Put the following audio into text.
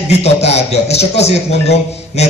Vita tárgya. Ezt csak azért mondom, mert